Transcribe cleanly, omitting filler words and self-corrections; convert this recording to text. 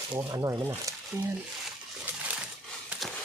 โอ้อันหน่อยมันน่ะ แม่น